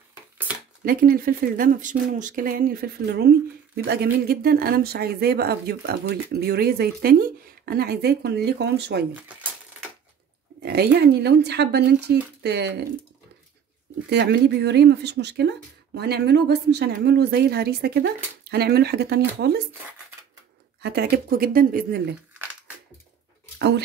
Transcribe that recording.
لكن الفلفل ده مفيش منه مشكلة، يعني الفلفل الرومي بيبقى جميل جدا. أنا مش عايزاه بقى بيبقى بيوريه زي التاني، أنا عايزاه يكون ليه قوام شوية. يعني لو انت حابة ان انت تعمليه بيوريه مفيش مشكلة، وهنعمله، بس مش هنعمله زي الهريسه كده، هنعمله حاجة تانية خالص هتعجبكم جدا بإذن الله. أول.